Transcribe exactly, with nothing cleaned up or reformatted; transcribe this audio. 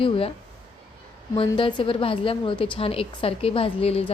घेऊया. मंद आचेवर भाजल्यामुळं ते छान एकसारखे भाजलेले.